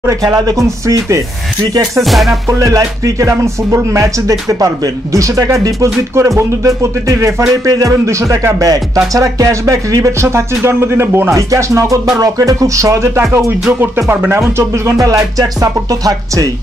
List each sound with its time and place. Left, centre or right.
0.6 s music: right
2.0 s music: centre
2.4 s music: right
13.7 s music: right
14.6 s music: right